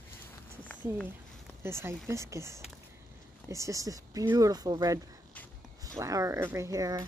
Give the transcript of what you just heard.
To see this hibiscus. It's just this beautiful red flower over here.